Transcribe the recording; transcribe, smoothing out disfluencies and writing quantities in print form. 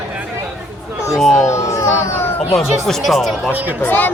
와, 엄마 먹고 싶다. 맛있겠다, 이거.